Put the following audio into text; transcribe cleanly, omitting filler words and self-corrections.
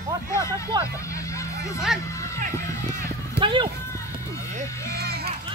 Ó as costas, as costas. Saiu!